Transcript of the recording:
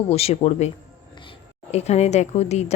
বসে পড়বে। এখানে দেখো দিদা।